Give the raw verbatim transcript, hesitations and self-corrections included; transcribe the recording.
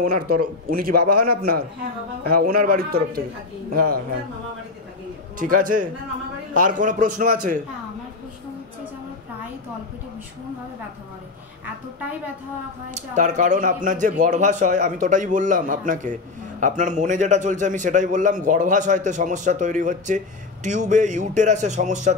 ওনার তরফ, উনি কি বাবা হন আপনার? হ্যাঁ, ওনার বাড়ির তরফ থেকে। হ্যাঁ হ্যাঁ, ঠিক আছে। আর কোনো প্রশ্ন আছে? হ্যাঁ, আমার প্রশ্ন হচ্ছে যে আমার প্রায় তলপেটে ভীষণভাবে ব্যথা করে, এতটাই ব্যথা হয় যে তার কারণ আপনার যে গর্ভাশয়, আমি তো ওটাই বললাম আপনাকে, আপনার মনে যেটা চলছে আমি সেটাই বললাম, গর্ভাশয়তে সমস্যা তৈরি হচ্ছে, টিউবে ইউটেরাসে সমস্যা।